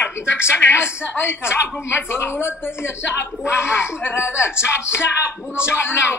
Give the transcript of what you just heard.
Inta ka shaqeeyas. Ma shaqay karto. Shacabku may fadaan. Dowladda iyo shacabku waa inay isku xiraadaan. Shacabkuna waa inuu.